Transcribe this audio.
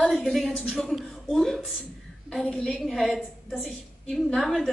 Herrliche Gelegenheit zum Schlucken und eine Gelegenheit, dass ich im Namen der